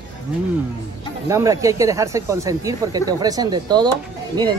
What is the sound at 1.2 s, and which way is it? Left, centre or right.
Speech, centre.